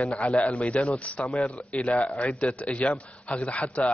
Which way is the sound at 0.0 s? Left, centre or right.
Left.